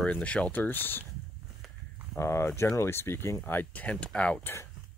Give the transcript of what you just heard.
In the shelters. Generally speaking, I tent out.